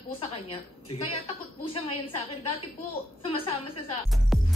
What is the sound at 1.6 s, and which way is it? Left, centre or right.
A woman's voice, centre.